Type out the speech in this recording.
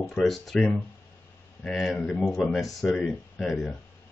Press trim and remove unnecessary area.